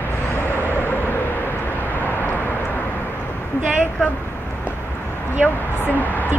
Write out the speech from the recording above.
Ideea e că eu sunt